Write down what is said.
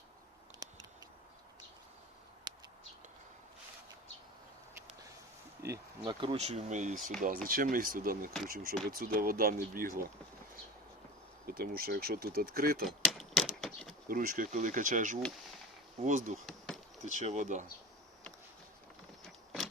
І накручуємо її сюди. Зачем ми її сюди накручуємо? Щоб отсюда вода не бігла. Тому що якщо тут відкрита, ручкою, коли качаєш воздух, тече вода.